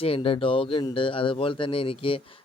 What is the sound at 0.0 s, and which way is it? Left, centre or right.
A man's voice, left.